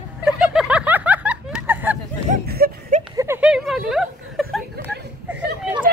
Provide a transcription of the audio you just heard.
এই পাগলু।